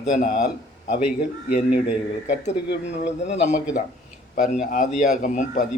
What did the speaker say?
அதனால் அவைகள் என்னுடையவைகள். கர்த்தருக்கு உள்ளதுன்னா நமக்கு தான். பாருங்கள், ஆதியாகமம்.